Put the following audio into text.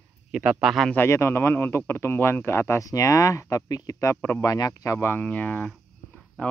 Kita tahan saja teman-teman untuk pertumbuhan ke atasnya, tapi kita perbanyak cabangnya. Nah,